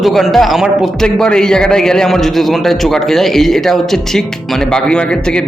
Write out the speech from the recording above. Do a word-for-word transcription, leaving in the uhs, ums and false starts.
দোকানটা আমার প্রত্যেকবার এই জায়গাটায় গেলে আমার জুতো দোকানটায় চোখ আটকে যায়। এই এটা হচ্ছে ঠিক মানে বাগড়ি মার্কেট থেকে।